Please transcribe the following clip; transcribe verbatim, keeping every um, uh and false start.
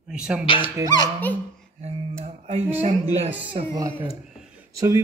Isang bote ng, ng, ng ay isang glass of water. So we